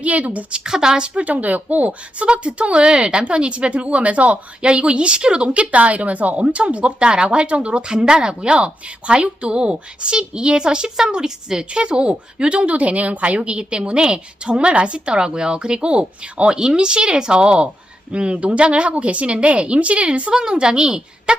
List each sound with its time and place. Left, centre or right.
0.0 s speech: right
0.5 s a woman's voice: centre
1.2 s a woman's voice: right
20.3 s a woman's voice: centre